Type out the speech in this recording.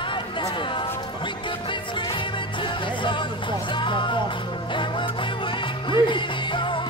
Hey, that's your fault. It's not fault.